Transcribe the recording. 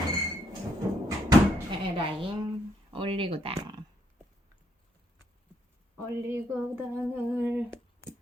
에라잉 올리고당. 올리고당을.